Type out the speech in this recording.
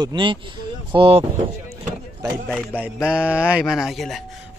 Xo'p. Bay bay bay bay, mana akalar.